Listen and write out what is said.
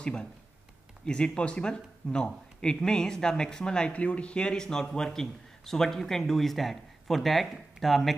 Is it possible? No. It means the maximum likelihood here is not working. So what you can do is that for that the